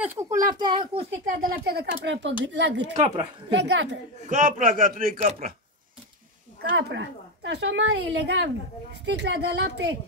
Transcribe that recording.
Cu lapte, cu sticla de lapte de capră pe gât, la gât. Capra. Legată. Capra, ca trei capra. Capra. Dar așa mare, lega sticla de lapte.